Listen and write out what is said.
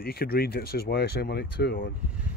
You could read that says YSM 182 on.